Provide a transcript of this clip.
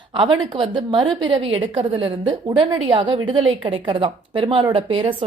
அவனுக்கு வந்து மறுபிறவி எடுக்கிறதுல இருந்து உடனடியாக விடுதலை கிடைக்கிறதாம். பெருமாளோட பேரை.